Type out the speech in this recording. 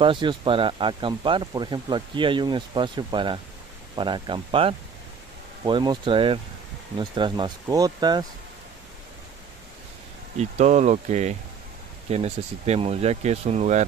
Espacios para acampar, por ejemplo, aquí hay un espacio para acampar. Podemos traer nuestras mascotas y todo lo que necesitemos, ya que es un lugar.